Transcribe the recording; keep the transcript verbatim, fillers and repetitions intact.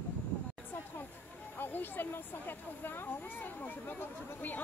cent trente. En rouge seulement cent quatre-vingts. En rouge seulement, c'est pas comme, c'est pas Oui.